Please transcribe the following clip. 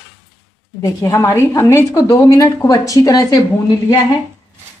देखिए हमने इसको 2 मिनट खूब अच्छी तरह से भून लिया है।